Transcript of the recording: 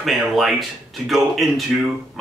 Man light to go into